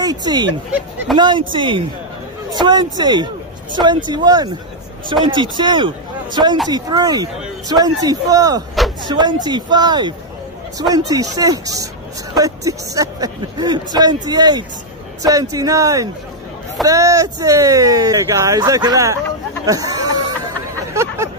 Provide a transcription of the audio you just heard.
18, 19, 20, 21, 22, 23, 24, 25, 26, 27, 28, 29, 30. Guys, look at that.